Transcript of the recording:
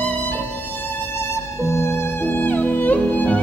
(no speech)